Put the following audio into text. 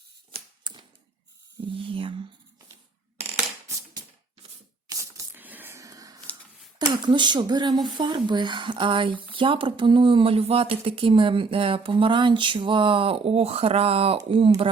Є. Так, ну що, беремо фарби. Я пропоную малювати такими помаранчева, охра, умбра.